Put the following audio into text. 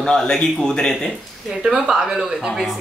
अलग ही कूद रहे थे, थिएटर में पागल हो गए थे।